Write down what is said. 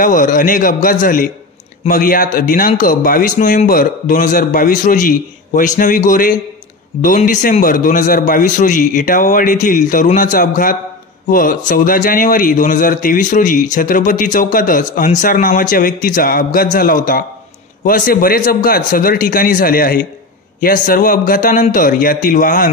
वर अनेक अपघात झाले. मग यात दिनांक 22 नोव्हेंबर 2022 रोजी वैष्णवी गोरे, 2 डिसेंबर 2022 रोजी इटावावाड येथील तरुणाचा अपघात व 14 जानेवारी 2023 रोजी छत्रपती चौकातच अन्सार नावाच्या व्यक्तीचा अपघात झाला होता व असे बरेच अपघात सदर ठिकाणी झाले आहे. या सर्व अपघातानंतर यातील वाहन.